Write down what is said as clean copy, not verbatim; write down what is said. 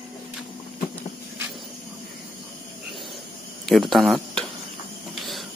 এই দুটা নাট।